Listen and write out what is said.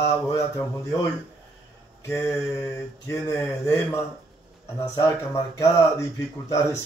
Voy a transfundir hoy, que tiene edema, anasarca, marcada dificultad.